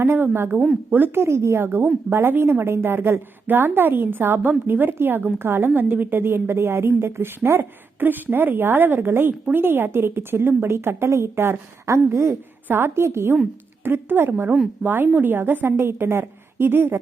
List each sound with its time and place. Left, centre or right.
0.0 s a woman's voice: right
1.2 s a woman's voice: right